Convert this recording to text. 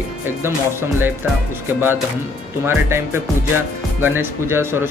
एकदम awesome life था। उसके बाद हम तुम्हारे टाइम पे पूजा, गणेश पूजा, सरस्वती।